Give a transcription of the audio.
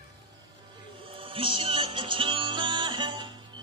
इसलिए उछलना है।